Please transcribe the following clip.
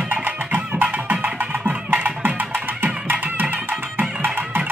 (no speech)